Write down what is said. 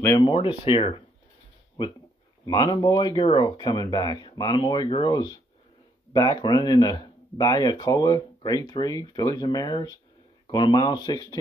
Lem Mortis here with Monomoy Girl coming back. Monomoy Girl is back running in the Bayakoa, grade 3, fillies and mares, going a mile 16.